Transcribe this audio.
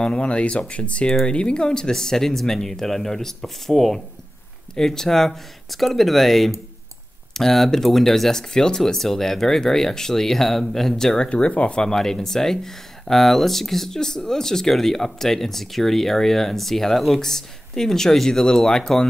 On one of these options here, and even go into the settings menu that I noticed before, it's got a bit of a Windows-esque feel to it still there. Very, very actually a direct rip-off, I might even say. Let's just go to the update and security area and see how that looks. It even shows you the little icon.